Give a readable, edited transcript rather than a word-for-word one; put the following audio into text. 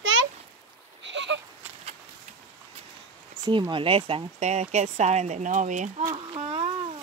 Sí, molestan ustedes, ¿qué saben de novia? Ajá.